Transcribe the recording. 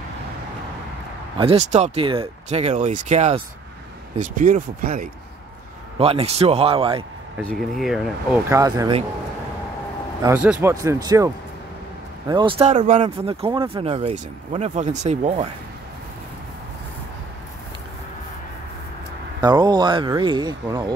I just stopped here to check out all these cows. This beautiful paddock right next to a highway, as you can hear, and all cars and everything. I was just watching them chill. They all started running from the corner for no reason. I wonder if I can see why. They're all over here. Well, not all.